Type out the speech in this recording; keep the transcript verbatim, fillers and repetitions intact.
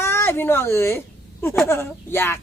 พี่น้องเอ๋ย อยาก